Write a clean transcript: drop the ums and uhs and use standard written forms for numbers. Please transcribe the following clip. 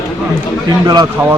তিন বেলা খাওয়া।